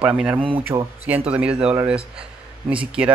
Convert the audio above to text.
Para minar mucho, cientos de miles de dólares, ni siquiera.